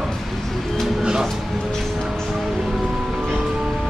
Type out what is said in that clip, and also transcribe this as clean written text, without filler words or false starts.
Turn it off.